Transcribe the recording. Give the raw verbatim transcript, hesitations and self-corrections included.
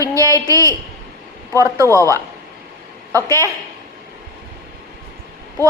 കുഞ്ഞായിട്ട് പുറത്ത് പോവാം. ഓക്കെ.